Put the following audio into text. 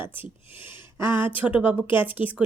আছি। ছোট বাবুকে আজকে স্কুল।